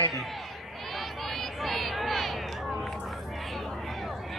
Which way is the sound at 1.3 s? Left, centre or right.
Centre.